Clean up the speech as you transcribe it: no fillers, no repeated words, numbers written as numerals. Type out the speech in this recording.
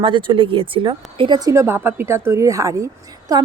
নামাজে চলে গিয়েছিল। এটা ছিল ভাপা পিঠা তৈরির হাঁড়ি। তো।